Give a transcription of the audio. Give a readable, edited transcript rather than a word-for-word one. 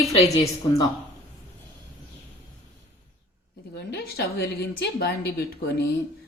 Fry చేసుకుందాం. ఇదిగోండి, stove వెలిగించి బాండి పెట్టుకొని.